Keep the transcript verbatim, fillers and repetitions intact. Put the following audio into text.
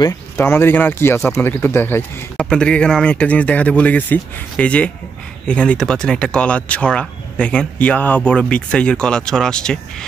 তো আমাদের এখানে আর কি আছে আপনাদেরকে একটু দেখাই। আপনাদেরকে এখানে আমি একটা জিনিস দেখাতে ভুলে গেছি, এই যে এখানে দেখতে পাচ্ছেন একটা কলার ছড়া, দেখেন ইয়া বড় বিগ সাইজের কলার ছড়া আসছে।